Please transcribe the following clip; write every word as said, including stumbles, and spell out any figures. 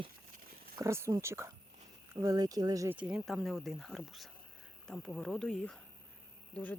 Красунчик великий лежить, і він там не один арбуз. Там по городу їх дуже.